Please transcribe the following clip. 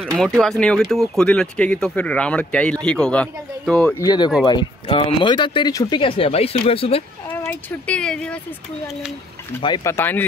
मोटी बांस नहीं होगी तो वो खुद ही लचकेगी, तो फिर रावण क्या ही ठीक होगा। तो ये देखो भाई, मोहित आज तेरी छुट्टी कैसे है भाई सुबह सुबह? अरे भाई छुट्टी दे दी बस स्कूल वालों ने। भाई पता नहीं।